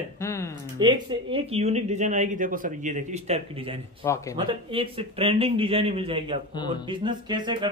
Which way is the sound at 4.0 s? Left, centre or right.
Centre.